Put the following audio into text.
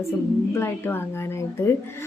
സിമ്പിളായിട്ട് വാങ്ങാനായിട്ട്.